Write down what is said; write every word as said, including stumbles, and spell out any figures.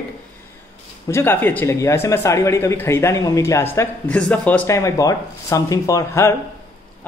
मुझे काफ़ी अच्छी लगी। ऐसे मैं साड़ी वाड़ी कभी खरीदा नहीं मम्मी के लिए आज तक। This is the first time I bought something for her.